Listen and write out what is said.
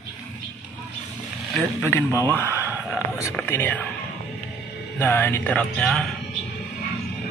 Lihat bagian bawah seperti ini ya. Nah, ini teratnya.